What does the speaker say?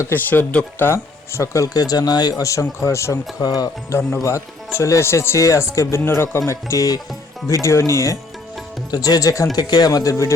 কৃষি উদ্যোক্তা সকলকে জানাই অসংখ্য অসংখ্য ধন্যবাদ। চলে এসেছি আজকে ভিন্ন রকম একটি ভিডিও নিয়ে। তো যে যেখান থেকে আমাদের ভিডিও।